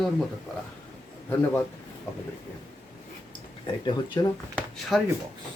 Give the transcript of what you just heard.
মতো করা। ধন্যবাদ আপনাদেরকে। এটা হচ্ছে না শাড়ির বক্স।